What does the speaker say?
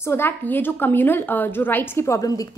So that ये जो communal जो राइट्स की प्रॉब्लम दिखती।